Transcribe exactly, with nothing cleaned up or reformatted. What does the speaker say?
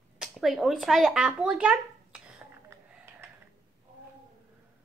Wait, let me try the apple again.